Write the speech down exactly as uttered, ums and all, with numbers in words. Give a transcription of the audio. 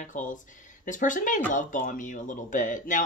This person may love bomb you a little bit. Now,